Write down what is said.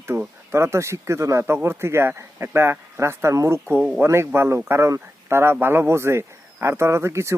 তোরা তো শিক্ষিত না, তখন থেকে একটা রাস্তার মূর্খ অনেক ভালো, কারণ তারা ভালো বোঝে। আর তোরা তো কিছু।